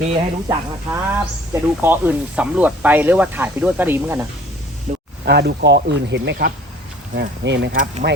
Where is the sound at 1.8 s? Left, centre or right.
Centre.